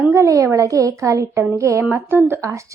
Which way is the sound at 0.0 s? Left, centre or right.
Right.